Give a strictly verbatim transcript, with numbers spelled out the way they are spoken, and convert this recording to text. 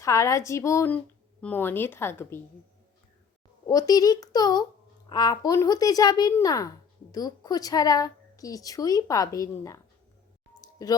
সারা জীবন মনে থাকবে। অতিরিক্ত আপন হতে যাবেন না, দুঃখ ছাড়া কিছুই পাবেন না।